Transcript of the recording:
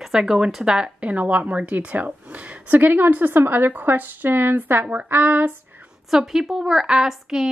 I go into that in a lot more detail. So getting on to some other questions that were asked. So people were asking,